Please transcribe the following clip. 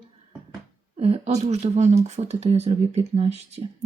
Odłóż dowolną kwotę, to ja zrobię 15.